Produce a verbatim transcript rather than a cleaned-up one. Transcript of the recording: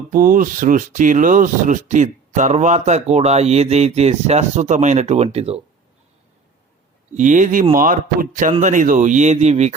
సృష్టిలో, సృష్టి తర్వాత కూడా ఏదైతే శాశ్వతమైనటువంటిదో, ఏది మార్పు చెందనిదో, ఏది విక.